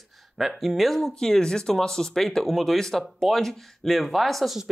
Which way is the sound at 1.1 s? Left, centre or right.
Centre.